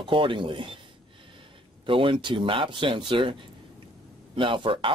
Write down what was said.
Accordingly. Go into map sensor. Now for